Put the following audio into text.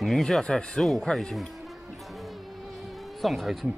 宁夏菜15块一斤，上海青。